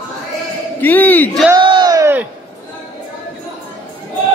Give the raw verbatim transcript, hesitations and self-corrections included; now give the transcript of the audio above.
की जय।